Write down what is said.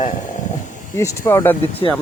East powder দিচ্ছি।